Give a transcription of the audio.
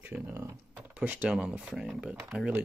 You can push down on the frame, but I really